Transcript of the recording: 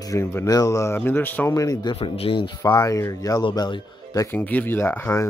Dream Vanilla. I mean, there's so many different genes, Fire, Yellowbelly, that can give you that high